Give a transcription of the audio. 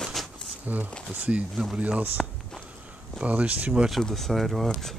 So let's see, nobody else bothers too much with the sidewalks.